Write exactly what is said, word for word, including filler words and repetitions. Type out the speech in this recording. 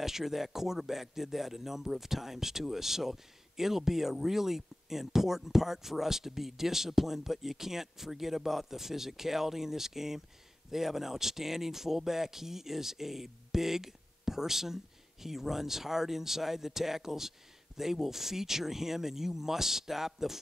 Year, that quarterback did that a number of times to us. So it'll be a really important part for us to be disciplined, but you can't forget about the physicality in this game. They have an outstanding fullback. He is a big person. He runs hard inside the tackles. They will feature him, and you must stop the